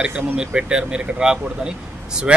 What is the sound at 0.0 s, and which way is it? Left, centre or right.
Speech, right.